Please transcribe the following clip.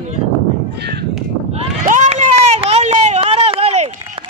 கோலே கோலே வாடா கோலே.